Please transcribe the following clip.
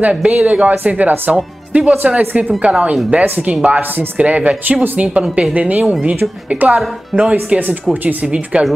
É bem legal essa interação. Se você não é inscrito no canal ainda, desce aqui embaixo, se inscreve, ativa o sininho para não perder nenhum vídeo. E claro, não esqueça de curtir esse vídeo que ajuda.